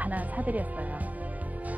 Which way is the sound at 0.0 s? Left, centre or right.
Right.